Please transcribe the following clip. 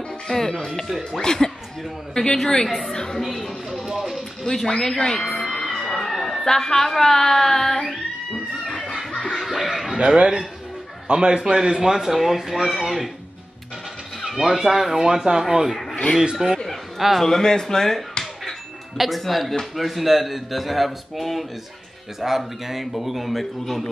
You know, you said you don't want to drinking drinks. We drinking drinks. Sahara. Y'all ready? I'm going to explain this once and once only. One time and one time only. We need spoon. Oh. So let me explain it. The person that doesn't have a spoon is out of the game. But we're going to do.